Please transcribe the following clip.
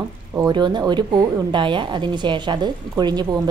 ഓരോന്ന് ഒരു പൂ ഉണ്ടായാൽ അതിന് ശേഷം അത് കൊഴിഞ്ഞു പോകുമ്പോൾ.